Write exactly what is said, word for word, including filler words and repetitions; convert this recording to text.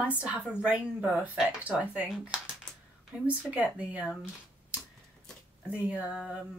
Nice to have a rainbow effect, I think. I always forget the um, the um,